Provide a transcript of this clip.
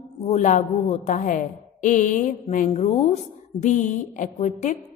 वो लागू होता है? A mangroves, B aquatic.